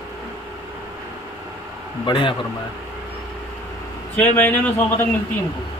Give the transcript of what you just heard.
बढ़िया फरमाया। 6 महीने में 100 पतंग मिलती है हमको।